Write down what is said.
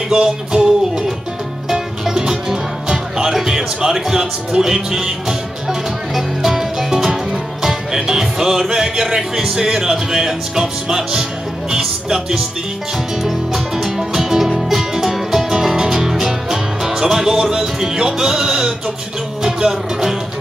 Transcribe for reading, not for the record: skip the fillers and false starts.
Igång på arbetsmarknadspolitik. En i förväg regisserad vänskapsmatch i statistik. Så man går väl till jobbet och knotar.